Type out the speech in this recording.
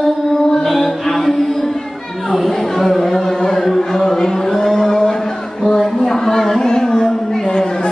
Ni'am. Ni'mal maula wa ni'man.